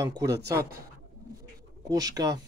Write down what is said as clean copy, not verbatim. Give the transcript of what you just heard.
Am curățat cușca.